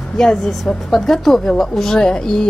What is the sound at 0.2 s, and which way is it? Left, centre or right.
A woman's voice, centre.